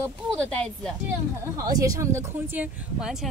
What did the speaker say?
布的袋子，质量很好，而且上面的空间完全。